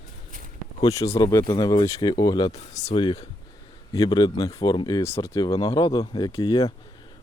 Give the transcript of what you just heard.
Хочу зробити невеличкий огляд своїх гібридних форм і сортів винограду, які є.